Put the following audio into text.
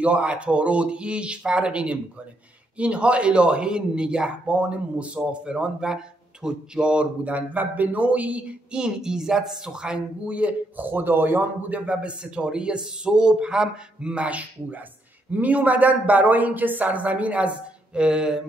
یا عطارد، هیچ فرقی نمی‌کنه. اینها الهه نگهبان مسافران و تجار بودند و به نوعی این ایزد سخنگوی خدایان بوده و به ستاره صبح هم مشهور است. می اومدن برای اینکه سرزمین از